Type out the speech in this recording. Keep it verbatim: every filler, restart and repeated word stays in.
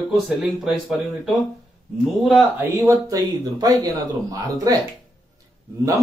Selling price per unit ನೂರ ಐವತ್ತೈದು ರೂಪಾಯಿಗೆ ಏನಾದ್ರು ಮಾರಿದ್ರೆ.